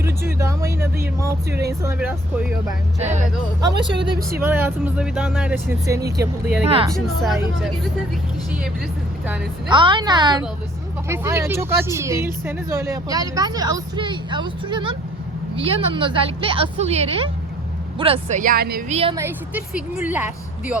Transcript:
Doyurucuydu ama yine de 26 euro insana biraz koyuyor bence. Evet, o. Ama şöyle de bir şey var, hayatımızda bir daha nerede şnitzelin ilk yapıldığı yere gelip şnitzel yiyeceğiz. Gelirseniz iki kişi yiyebilirsiniz bir tanesini. Aynen. Sonra da alırsınız. Daha Kesinlikle Aynen, çok aç kişi yiyin. değilseniz öyle yapabilirsiniz. Yani bence Avusturya'nın, Viyana'nın özellikle asıl yeri burası. Yani Viyana eşittir Figlmüller diyor.